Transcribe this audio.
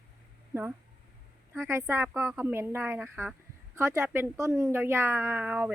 เนาะ ถ้าใครทราบก็คอมเมนต์ได้นะคะ เขาจะเป็นต้นยาวๆ